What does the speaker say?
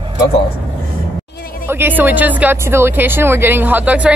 That's awesome. Okay, so we just got to the location. We're getting hot dogs right